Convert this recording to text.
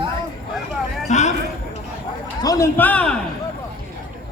3 2 1 ไป